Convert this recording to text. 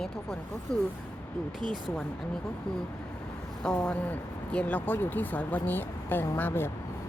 ทุกคนก็คืออยู่ที่สวน อันนี้ก็คือ ตอนเย็นเราก็อยู่ที่สวนวันนี้แต่งมาแบบ